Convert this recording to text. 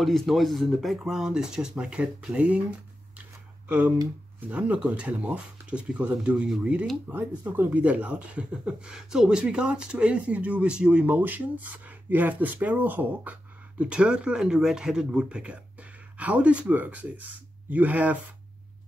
All these noises in the background, it's just my cat playing. And I'm not going to tell him off just because I'm doing a reading, right? It's not going to be that loud. So with regards to anything to do with your emotions, you have the sparrowhawk, the turtle, and the red-headed woodpecker. How this works is you have